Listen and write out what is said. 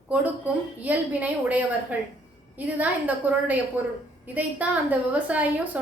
கொடுக்கும் இயல்பினை உடையவர்கள். இதுதான் இந்த குறளுடைய பொருள். இதைத்தான் அந்த விவசாயியும்.